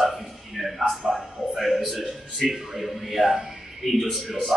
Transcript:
Of things, you know, ask about any portfolio searches, particularly on the industrial side.